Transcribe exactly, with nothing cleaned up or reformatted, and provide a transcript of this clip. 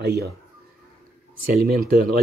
Aí, ó. Se alimentando. Olha.